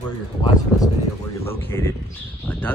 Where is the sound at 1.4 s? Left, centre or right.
Centre.